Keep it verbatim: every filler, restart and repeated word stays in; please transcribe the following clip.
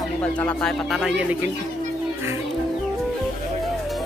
Mobile चलाता है पता नहीं है, लेकिन।